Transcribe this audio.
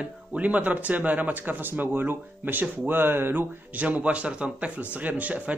واللي ما ضرب تماره ما تكرفس ما والو، ما شاف والو، جا مباشرة طفل صغير نشأ في.